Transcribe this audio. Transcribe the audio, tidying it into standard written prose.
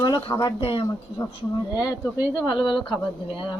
ভালো খাবার দেয় আমাকে সবসময়। হ্যাঁ, তোকেই তো ভালো ভালো খাবার দেবে। আর।